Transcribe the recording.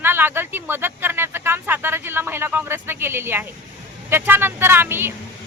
लागल ती मदत करण्याचं काम सातारा जिल्हा महिला काँग्रेसनं केलेली आहे. त्याच्यानंतर आम्ही